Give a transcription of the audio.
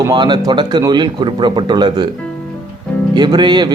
தொடக்க நூலில் குறிப்பிடப்பட்டுள்ளது. எபிரேய.